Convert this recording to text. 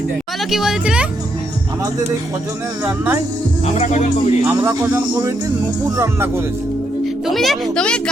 বলো কি বলছিলে? আমাদের এই কজনের রান্নায় আমরা কজন কমিটি নুপুর রান্না করেছে। তুমি।